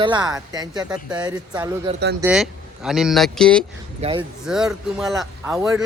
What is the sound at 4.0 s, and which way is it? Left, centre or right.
Speech, centre.